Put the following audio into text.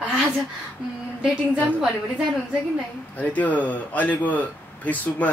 आज डेटिङ जाऊँ भन्यो भने जानुहुन्छ कि नै? अनि त्यो अहिलेको फेसबुकमा।